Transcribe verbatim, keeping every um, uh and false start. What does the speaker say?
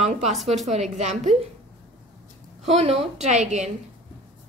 Wrong password, for example. Oh no, try again.